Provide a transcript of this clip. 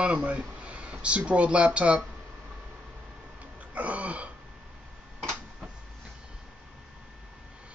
On my super old laptop.